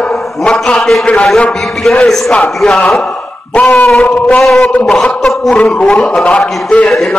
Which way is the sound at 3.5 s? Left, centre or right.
Left.